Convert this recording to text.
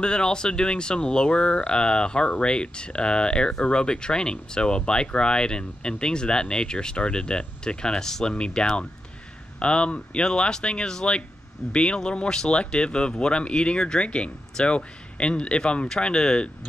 But then also doing some lower heart rate aerobic training. So a bike ride and things of that nature started to kind of slim me down. The last thing is like being a little more selective of what I'm eating or drinking. So, and if I'm trying to